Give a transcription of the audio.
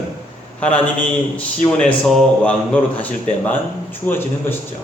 하나님이 시온에서 왕노릇 하실 때만 주어지는 것이죠.